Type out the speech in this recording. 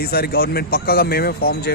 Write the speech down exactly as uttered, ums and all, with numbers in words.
ఈసారి గవర్నమెంట్ పక్కాగా మేమే ఫామ్.